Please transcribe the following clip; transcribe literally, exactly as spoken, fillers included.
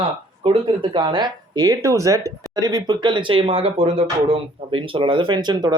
கொடுக்கறதுக்கான A to Z அறிவிப்புகள் நிச்சயமாக பொருந்தக்கூடும் அப்படின்னு சொல்லலாம். அது பென்ஷன் தொடர்.